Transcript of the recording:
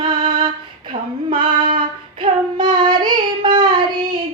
ખમ્મા ખમ્મા રે મારી.